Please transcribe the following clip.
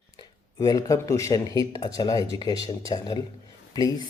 Welcome to Shanhith Achala Education Channel. Please